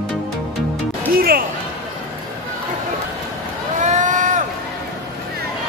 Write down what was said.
Duro!